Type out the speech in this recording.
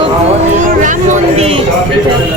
রাম মন্দির।